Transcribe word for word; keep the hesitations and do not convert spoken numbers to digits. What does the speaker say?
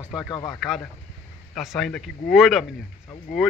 Mostrar aqui uma vacada. Tá saindo aqui gorda, menina. Saiu gorda.